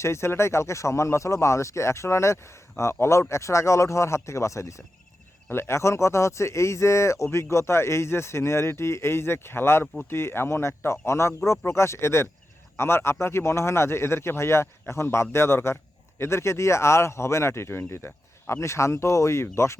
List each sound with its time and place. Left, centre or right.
0.0 s speech: left
9.8 s speech: centre
10.1 s speech: left